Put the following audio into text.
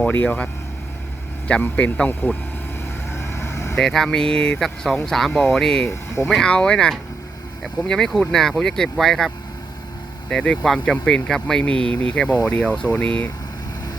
อเดียวครับ จำเป็นต้องขุด แต่ถ้ามีสักสองสามบ่อนี่ ผมไม่เอาไว้นะ แต่ผมยังไม่ขุดนะ ผมจะเก็บไว้ครับ แต่ด้วยความจำเป็นครับไม่มีมีแค่บ่อเดียวโซนนี้